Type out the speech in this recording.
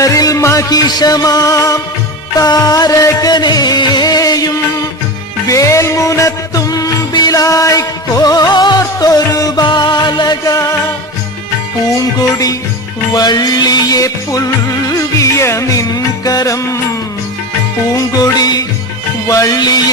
മഹിഷമാം താരകനേയും വേൽമുനത്തുമ്പിലായി കോർത്തൊരു ബാലക. പൂങ്കൊടി വള്ളിയെ പുൽകിയ നിൻകരം, പൂങ്കൊടി വള്ളിയെ.